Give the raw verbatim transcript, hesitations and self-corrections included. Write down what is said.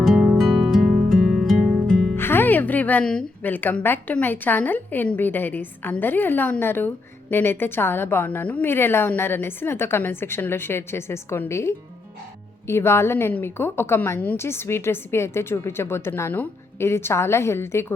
Hi everyone, welcome back to my channel N B Diaries. అందరూ ఎలా ఉన్నారు? నేనైతే చాలా బాగున్నాను. మీరు ఎలా ఉన్నారు అనేసి నాతో కమెంట్ సెక్షన్లో షేర్ చేసేసుకోండి. ఇవాళ నేను మీకు ఒక మంచి స్వీట్ రెసిపీ అయితే చూపించబోతున్నాను. ఇది చాలా హెల్తీ.